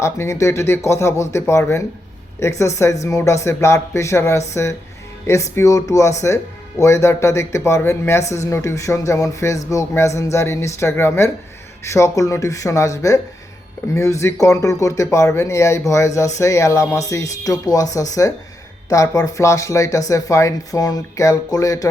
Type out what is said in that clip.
আপনি কিন্তু এটা দিয়ে কথা বলতে পারবেন। এক্সারসাইজ মোড আছে, ব্লাড প্রেশার আছে, SpO2 আছে, ওয়েদারটা দেখতে পারবেন, মেসেজ নোটিফিকেশন যেমন ফেসবুক, মেসেঞ্জার, ইনস্টাগ্রামের সকল নোটিফিকেশন আসবে। মিউজিক কন্ট্রোল করতে পারবেন, এআই ভয়েস আছে, অ্যালার্ম আছে, স্টপ ওয়াচ আছে, তারপর ফ্ল্যাশ লাইট আছে, find phone, calculator.